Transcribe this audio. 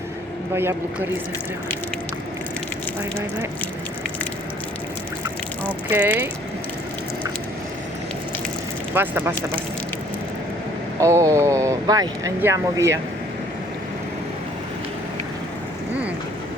Два яблука різних треба. Vai, vai, vai. Окей. Basta, basta, basta. О, vai, andiamo via.